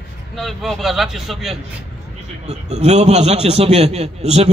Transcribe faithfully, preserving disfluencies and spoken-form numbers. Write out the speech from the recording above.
No i wyobrażacie sobie, wyobrażacie sobie, żeby